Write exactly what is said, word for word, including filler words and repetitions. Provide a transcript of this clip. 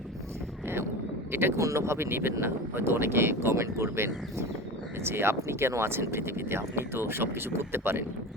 হ্যাঁ, এটাকে অন্যভাবে নেবেন না। হয়তো অনেকে কমেন্ট করবেন যে আপনি কেন আছেন পৃথিবীতে, আপনি তো সব কিছু করতে পারেন।